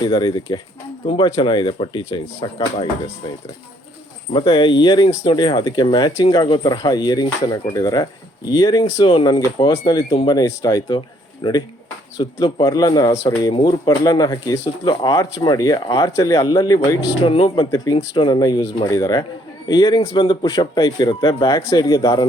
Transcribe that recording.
ಇದ್ದಾರೆ ಇದಕ್ಕೆ. ತುಂಬ ಚೆನ್ನಾಗಿದೆ ಪಟ್ಟಿ ಚೈನ್, ಸಖತ್ತಾಗಿದೆ ಸ್ನೇಹಿತರೆ. ಮತ್ತು ಇಯರಿಂಗ್ಸ್ ನೋಡಿ, ಅದಕ್ಕೆ ಮ್ಯಾಚಿಂಗ್ ಆಗೋ ತರಹ ಇಯರಿಂಗ್ಸನ್ನು ಕೊಟ್ಟಿದ್ದಾರೆ. ಇಯರಿಂಗ್ಸು ನನಗೆ ಪರ್ಸ್ನಲಿ ತುಂಬಾ ಇಷ್ಟ ಆಯಿತು. ನೋಡಿ, ಸುತ್ತಲೂ ಪರ್ಲನ್ನು, ಸಾರಿ, ಮೂರು ಪರ್ಲನ್ನು ಹಾಕಿ ಸುತ್ತಲೂ ಆರ್ಚ್ ಮಾಡಿ, ಆರ್ಚಲ್ಲಿ ಅಲ್ಲಲ್ಲಿ ವೈಟ್ ಸ್ಟೋನು ಮತ್ತು ಪಿಂಕ್ ಸ್ಟೋನನ್ನು ಯೂಸ್ ಮಾಡಿದ್ದಾರೆ. ಇಯರಿಂಗ್ಸ್ ಬಂದು ಪುಷಪ್ ಟೈಪ್ ಇರುತ್ತೆ. ಬ್ಯಾಕ್ ಸೈಡ್ಗೆ ದಾರ.